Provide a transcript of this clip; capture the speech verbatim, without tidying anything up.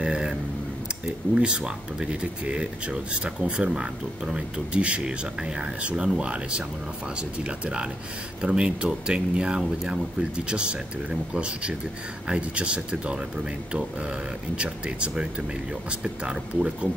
Ehm, e Uniswap vedete che ce lo sta confermando, per il momento discesa, e sull'annuale siamo in una fase di laterale. Per il momento teniamo, vediamo quel diciassette, vedremo cosa succede ai diciassette dollari. Per il momento eh, incertezza, per il momento è meglio aspettare oppure comprare.